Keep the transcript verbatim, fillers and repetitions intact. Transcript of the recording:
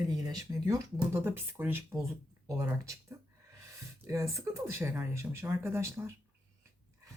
İyileşme diyor. Burada da psikolojik bozuk olarak çıktı. Ee, sıkıntılı şeyler yaşamış arkadaşlar.